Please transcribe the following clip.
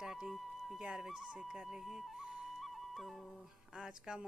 Starting 11 बजे से कर रहे हैं। तो आज का।